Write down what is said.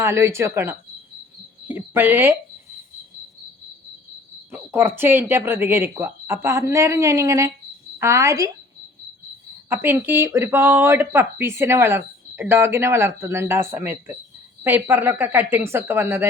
ആലോചിച്ച് നോക്കണം. ഇപ്പോഴേ കുറച്ച് കഴിഞ്ഞിട്ടേ പ്രതികരിക്കുക. അപ്പം അന്നേരം ഞാനിങ്ങനെ ആര്, അപ്പം എനിക്ക് ഒരുപാട് പപ്പീസിനെ ഡോഗിനെ വളർത്തുന്നുണ്ട് ആ സമയത്ത്. പേപ്പറിലൊക്കെ കട്ടിങ്സൊക്കെ വന്നത്.